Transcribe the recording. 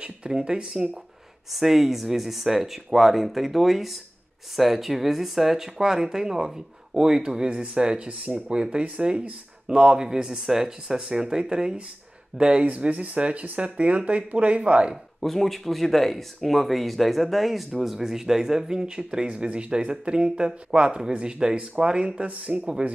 35. 6 vezes 7, 42. 7 vezes 7, 49. 8 vezes 7, 56. 9 vezes 7, 63. 10 vezes 7, 70 e por aí vai. Os múltiplos de 10. 1 vezes 10 é 10, 2 vezes 10 é 20, 3 vezes 10 é 30, 4 vezes 10, 40, 5 vezes